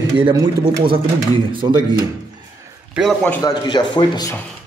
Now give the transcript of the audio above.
E ele é muito bom para usar como guia, sonda guia. Pela quantidade que já foi, pessoal,